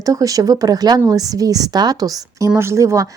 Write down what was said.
Того, щоб ви переглянули свій статус і, можливо,